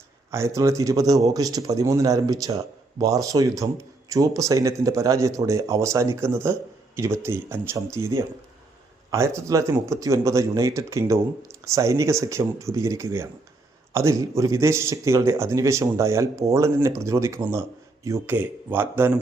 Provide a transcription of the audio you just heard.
1920 August 13-ന് ആരംഭിച്ച Warsaw യുദ്ധം ചുവപ്പ് സൈന്യത്തിന്റെ പരാജയത്തോടെ അവസാനിക്കുന്നത് 25-ാം തീയതിയാണ്. 1939 യുണൈറ്റഡ് കിങ്ഡവും സൈനിക സഖ്യം രൂപീകരിക്കുകയാണ്. അതിൽ ഒരു വിദേശ ശക്തികളുടെ അധിനിവേശമുണ്ടായാൽ പോളണ്ടിനെ പ്രതിരോധിക്കുമെന്ന് UK വാഗ്ദാനം.